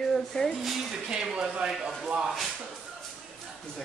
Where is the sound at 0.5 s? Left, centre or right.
Centre.